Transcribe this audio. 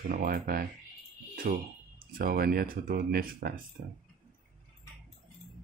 To the Wi-Fi 2. So we need to do this first.